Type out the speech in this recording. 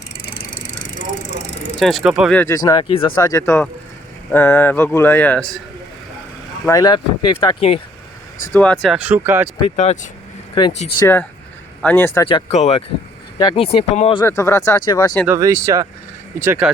Ciężko powiedzieć, na jakiej zasadzie to w ogóle jest. Najlepiej w takich sytuacjach szukać, pytać, kręcić się, a nie stać jak kołek. Jak nic nie pomoże, to wracacie właśnie do wyjścia i czekacie.